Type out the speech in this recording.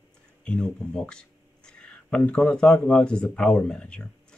in OpenBoxy. What I'm going to talk about is the Power Manager.